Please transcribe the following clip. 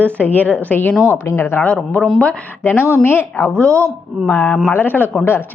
செய்யணும் அப்படிங்கிறதுனால ரொம்ப ரொம்ப தினமுமே அவ்வளோ மலர்களை கொண்டு அர்ச்சனை.